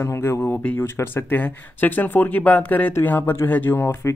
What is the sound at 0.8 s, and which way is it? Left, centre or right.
Speech, left.